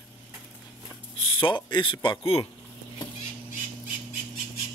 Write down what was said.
Só esse pacu.